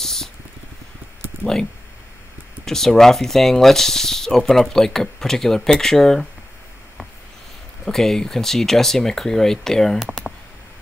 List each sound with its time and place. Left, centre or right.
0.0 s a sound: centre
2.6 s speech: centre
7.8 s speech: centre